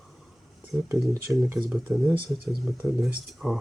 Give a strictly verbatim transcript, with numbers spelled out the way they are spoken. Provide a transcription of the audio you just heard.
Це під лічильник С Б Т десять, С Б Т десять А.